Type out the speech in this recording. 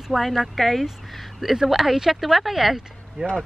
Why not, guys? Have you checked the weather yet? Yeah.